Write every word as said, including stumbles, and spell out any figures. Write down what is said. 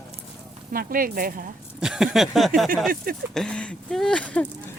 มักเลขใดคะ